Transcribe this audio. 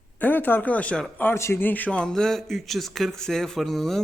Evet arkadaşlar, Arçelik'in şu anda 340S fırınının